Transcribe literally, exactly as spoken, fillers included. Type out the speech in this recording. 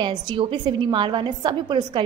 S D O P Seoni Malwa ने सभी पुलिसकर्मियों।